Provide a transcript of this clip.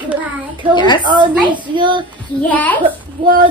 Yes. All these. Yes.